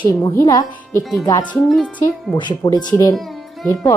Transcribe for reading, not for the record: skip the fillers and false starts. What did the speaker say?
সেই মহিলা একটি গাছের নিচে বসে পড়েছিলেন। এরপর।